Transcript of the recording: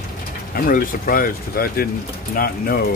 I'm really surprised because I did not know